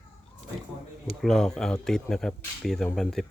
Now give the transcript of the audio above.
ลูกลอกเอาติดนะครับ ปี